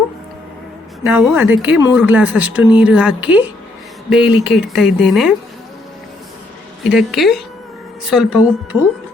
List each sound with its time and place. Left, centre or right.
1.0 s speech: centre
6.9 s speech: centre